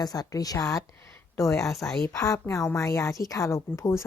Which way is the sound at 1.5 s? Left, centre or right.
Centre.